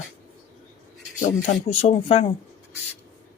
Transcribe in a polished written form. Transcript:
จ่มท่านผู้ชมฟัง